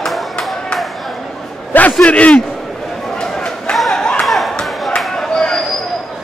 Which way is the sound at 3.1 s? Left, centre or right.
Centre.